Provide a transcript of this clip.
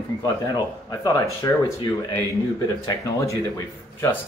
From ClubDental. I thought I'd share with you a new bit of technology that we've just